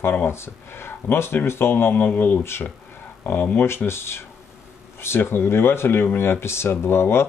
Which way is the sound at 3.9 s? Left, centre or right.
Left.